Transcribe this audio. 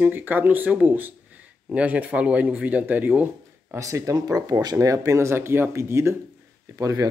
Que cabe no seu bolso. Né? A gente falou aí no vídeo anterior, aceitamos proposta, né? Apenas aqui a pedida. Você pode ver.